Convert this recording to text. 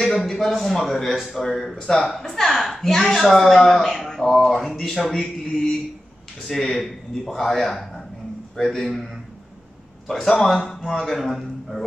Hindi ko alam kung mag-rest or basta Basta, i-announce hindi siya naman pag meron. Oh, hindi siya weekly kasi hindi pa kaya. I mean, pwedeng twice a month, mga ganun. Or